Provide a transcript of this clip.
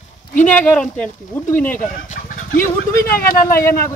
Vinegar ಅಂತ ಹೇಳ್ತೀವಿ, wood vinegar ಅಂತ. ಈ ವುಡ್ ವಿನೇಗರ್ ಎಲ್ಲ ಏನಾಗುತ್ತೆ?